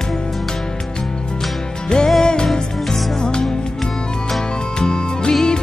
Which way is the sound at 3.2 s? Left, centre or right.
Left.